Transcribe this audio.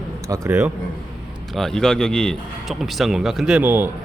아, 그래요? 네. 아, 이 가격이 조금 비싼 건가? 근데 뭐.